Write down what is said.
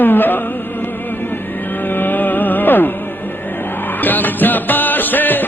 কাঞ্চা বাসে।